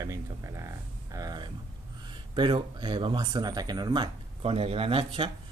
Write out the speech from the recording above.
Que ahora la vemos. Pero vamos a hacer un ataque normal. Con el gran hacha.